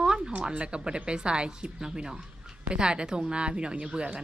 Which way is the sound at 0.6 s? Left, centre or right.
Right.